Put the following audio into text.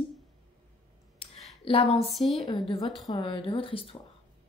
L'avancée de votre histoire.